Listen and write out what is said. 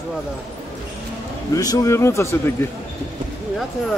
Да. Решил вернуться все-таки. Ну, я-то.